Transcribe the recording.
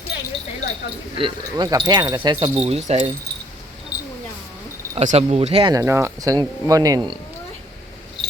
แพงอยู่ใส่190 มันกับแพงแต่ใช้สบู่อยู่ใส่ สบู่หยัง เอาสบู่แทนอ่ะเนาะฉันบ่เน้น โอ้ย